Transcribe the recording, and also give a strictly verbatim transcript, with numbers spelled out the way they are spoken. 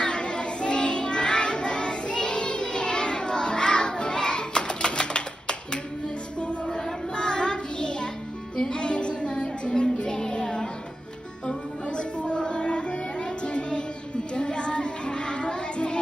I'm gonna sing, I'm gonna sing the animal alphabet. M is for a monkey. N is a nightingale. O is for orangutan who doesn't have a tail.